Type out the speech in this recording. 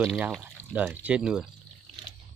Nha bạn. Đây, chết luôn.